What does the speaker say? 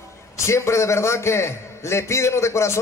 Siempre de verdad que le piden de corazón.